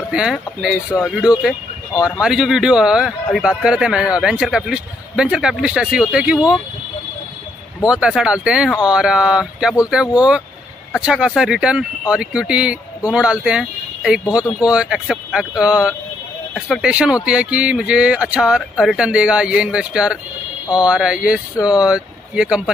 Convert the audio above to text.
करते हैं अपने इस वीडियो पे। और हमारी जो वीडियो है अभी बात कर रहे थे मैं venture capitalist. Venture capitalist ऐसे ही होते हैं कि वो बहुत पैसा डालते हैं और क्या बोलते हैं, वो अच्छा खासा रिटर्न और इक्विटी दोनों डालते हैं। एक बहुत उनको एक्सपेक्टेशन होती है कि मुझे अच्छा रिटर्न देगा ये इन्वेस्टर और ये कंपनी।